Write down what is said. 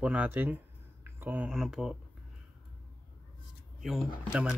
Po natin kung ano po yung laman.